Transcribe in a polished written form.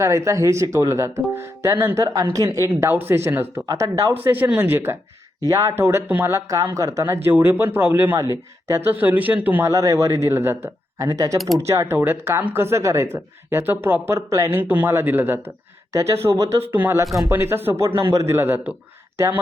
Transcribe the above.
करायचा हे शिकवलं जातं. त्यानंतर आणखीन एक डाऊट सेशन असतो. आता डाऊट सेशन म्हणजे काय? या आठवड्यात तुम्हाला काम करताना जेवढे पण प्रॉब्लेम आले, त्याचं सोल्युशन तुम्हाला रविवारी दिलं जातं आणि त्याच्या पुढच्या आठवड्यात काम कसं करायचं याचं प्रॉपर प्लॅनिंग तुम्हाला दिलं जातं. त्याच्यासोबतच तुम्हाला कंपनीचा सपोर्ट नंबर दिला जातो. त्यामध्ये.